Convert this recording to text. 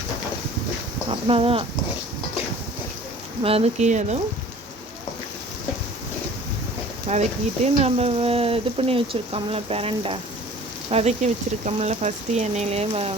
அப்படின்னா தான் வதக்கியதும் வதக்கிட்டு நம்ம இது பண்ணி வச்சுருக்கோம்ல, பிரண்டை வதக்கி வச்சுருக்கோம்ல, ஃபஸ்ட்டு எண்ணெயிலே.